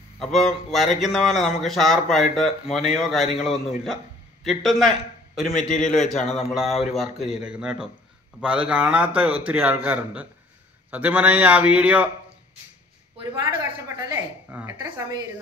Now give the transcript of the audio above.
അപ്പോൾ വരയ്ക്കുന്ന പോലെ നമുക്ക് ഷാർപ്പായിട്ട് മൊനയോ കാര്യങ്ങളോ ഒന്നുമില്ല. കിട്ടുന്ന ഒരു മെറ്റീരിയൽ വെച്ചാണ് നമ്മൾ ആ ഒരു വർക്ക് ചെയ്തേക്കുന്നത് കേട്ടോ. അപ്പോൾ അത് കാണാത്ത ഒത്തിരി ആൾക്കാരുണ്ട്. സത്യം പറഞ്ഞു കഴിഞ്ഞാൽ ആ വീഡിയോ ഒരുപാട് കഷ്ടപ്പെട്ടല്ലേ, എത്ര സമയം.